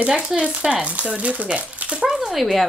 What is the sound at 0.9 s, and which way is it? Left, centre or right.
Speech, right.